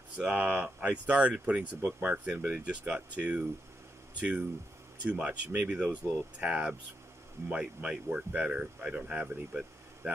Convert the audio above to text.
I started putting some bookmarks in, but it just got too much. Maybe those little tabs might work better. I don't have any, but that